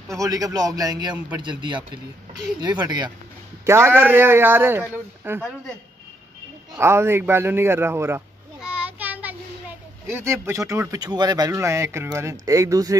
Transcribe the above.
पर होली का ब्लॉग लाएंगे हम बड़ी जल्दी आपके लिए। ये भी फट गया। क्या कर रहे हो यार? बैलून दे। आप एक बैलून नहीं कर रहा हो रहा। ये छोटे छोटे पिचकू वाले बैलून लाए हैं 1 रुपये वाले। एक दूसरे।